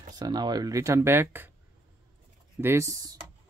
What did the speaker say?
So now I will return back this.